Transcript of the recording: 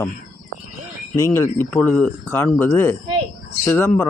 நீங்கள் இப்பொழுது காண்பது சிதம்பரம்.